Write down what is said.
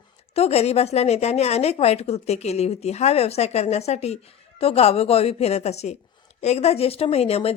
तो गरीब असल्याने त्याने अनेक वाईट कृत्ये केली होती. हा व्यवसाय करण्यासाठी तो गावोगावी फिरत असे. एकदा ज्येष्ठ महिन्यामध्ये.